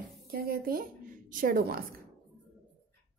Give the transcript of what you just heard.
क्या कहते हैं? Shadow mask.